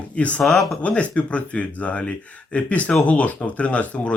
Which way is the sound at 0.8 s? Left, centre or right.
Left.